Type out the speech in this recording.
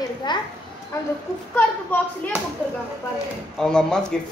இருக்கேன். அந்த குக்கர் பாக்ஸ்லயே கொடுத்துருக்காங்க பாருங்க. அவங்க அம்மா கிஃப்ட்.